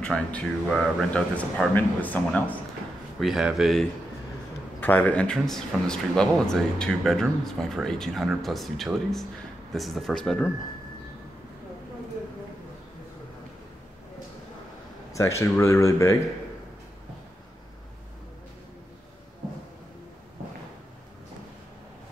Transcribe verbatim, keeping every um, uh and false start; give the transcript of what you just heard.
Trying to uh, rent out this apartment with someone else. We have a private entrance from the street level. It's a two bedroom. It's going for eighteen hundred plus utilities. This is the first bedroom. It's actually really, really big.